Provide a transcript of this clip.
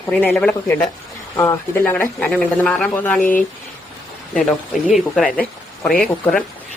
കുറേ നിലവിളക്കൊക്കെ ഉണ്ട്. ഇതെല്ലാം കൂടെ ഞാനും ഇവിടുന്ന് മാറാൻ പോകുന്നതാണ്. ഈ ഇതുണ്ടോ, വലിയൊരു കുക്കറായിരുന്നേ. കുറേ കുക്കറും.